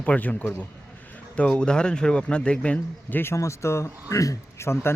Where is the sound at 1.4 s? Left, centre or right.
Centre.